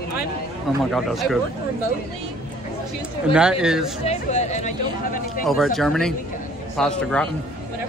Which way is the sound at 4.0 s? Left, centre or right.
Left.